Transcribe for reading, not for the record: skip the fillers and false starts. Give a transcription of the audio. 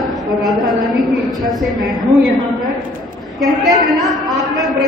और राधा रानी की इच्छा से मैं हूँ यहाँ पर। कहते हैं ना, आप लोग।